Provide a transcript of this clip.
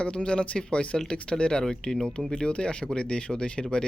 স্বাগতম জানাচ্ছি ফয়সাল টেক্সটাইলের আরও একটি নতুন ভিডিওতে। আশা করি দেশ ও দেশের বাইরে।